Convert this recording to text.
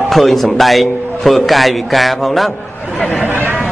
ឃើញសំដែងធ្វើកាយវិការផងហ្នឹង។